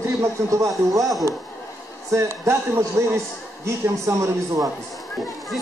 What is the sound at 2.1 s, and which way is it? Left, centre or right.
A man's voice, right.